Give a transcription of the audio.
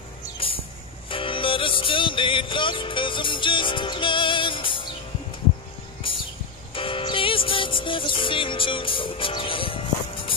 But I still need love, 'cause I'm just a man. These nights never seem to go to plan.